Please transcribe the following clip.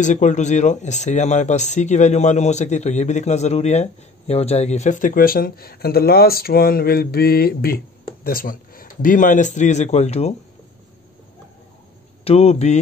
Is equal to 0। इससे भी हमारे पास c की वैल्यू मालूम हो सकती है, तो ये भी लिखना ज़रूरी है। ये हो जाएगी fifth equation. And the last one will be b, this one, b minus 3 is equal to 2b।